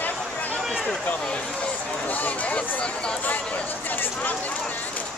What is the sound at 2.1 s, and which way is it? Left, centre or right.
Speech, left.